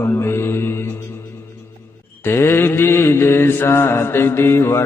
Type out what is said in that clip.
me. Diṭṭhi tejā diṭṭhivara